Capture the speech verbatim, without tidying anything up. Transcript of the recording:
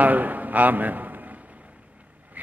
Amen.